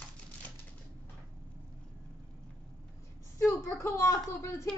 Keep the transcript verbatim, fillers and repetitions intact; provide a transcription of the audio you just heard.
Super Colossal for the